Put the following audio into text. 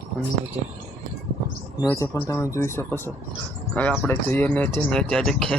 નીચે પણ તમે જોઈ શકો છો. હવે આપણે જઈએ નીચે. નીચે આજે.